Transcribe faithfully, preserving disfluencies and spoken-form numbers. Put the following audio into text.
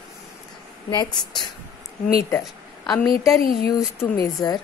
Next, meter. A meter is used to measure.